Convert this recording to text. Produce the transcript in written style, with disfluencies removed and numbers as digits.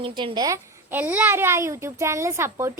കഴിഞ്ഞിട്ടുണ്ട്. എല്ലാവരും ആ YouTube channel support.